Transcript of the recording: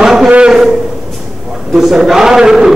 के जो सरकार है।